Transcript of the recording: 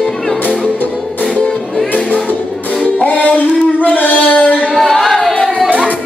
Are you ready?